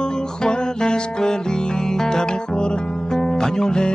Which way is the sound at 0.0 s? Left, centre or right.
Centre.